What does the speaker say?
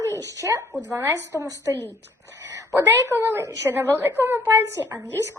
Ще у 12 столітті. Подейкували, що на великому пальці англійського.